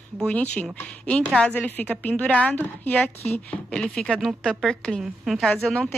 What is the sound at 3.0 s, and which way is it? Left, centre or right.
Speech, left.